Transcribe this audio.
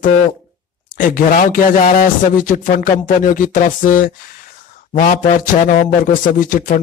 तो एक घेराव किया जा रहा है सभी चिटफंड कंपनियों की तरफ से। वहां पर 6 नवंबर को सभी चिटफंड।